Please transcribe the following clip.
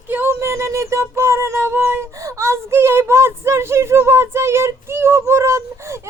কেউ মেনে নিতে পারে না ভাই। আজকে এই বাচ্চা, শিশু বাচ্চা, এর কি অপরাধ?